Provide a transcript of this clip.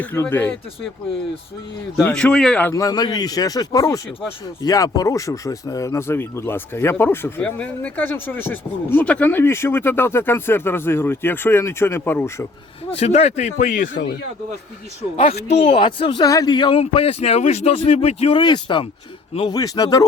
Людей. Пред'являєте свої дані. Нічого я, а навіщо? Я щось порушив? Посвідчить вашу особу. Я порушив щось, назовіть, будь ласка. Я порушив щось? Ми не кажемо, що ви щось порушили. Ну так а навіщо ви тоді те концерт розігруєте, якщо я нічого не порушив? Сідайте і поїхали. Я до вас підійшов. А хто? А це взагалі, я вам поясняю, ви ж повинні бути юристом. Ну ви ж на дорогу.